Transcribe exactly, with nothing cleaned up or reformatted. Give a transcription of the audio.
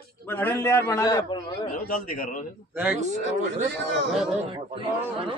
अरे यार बना ले। जल्दी कर रहा हूँ।